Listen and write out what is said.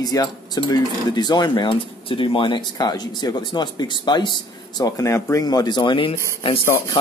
Easier to move the design round to do my next cut. As you can see, I've got this nice big space, so I can now bring my design in and start cutting.